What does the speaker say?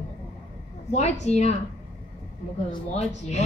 无爱钱啦。怎么可能无爱钱？